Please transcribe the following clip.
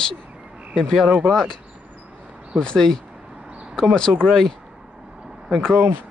In piano black with the gunmetal grey and chrome.